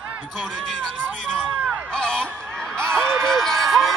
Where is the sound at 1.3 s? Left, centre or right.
Right.